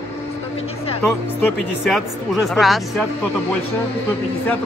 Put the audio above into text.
150. 150, уже 150, кто-то больше. 150.